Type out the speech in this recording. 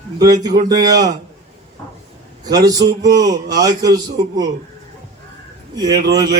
బ్రతికుండగా కడుసూపు ఆఖరి సూపు 7 రోజులు.